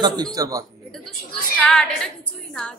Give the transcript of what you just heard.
Picture বাকি। এটা তো শুধু স্টার্ট, এটা কিছুই না।